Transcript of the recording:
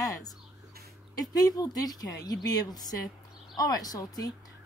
Cares? If people did care, you'd be able to say, alright Salty,